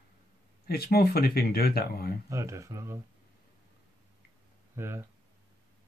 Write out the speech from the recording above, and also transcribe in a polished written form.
It's more fun if you can do it that way. Oh, definitely. Yeah.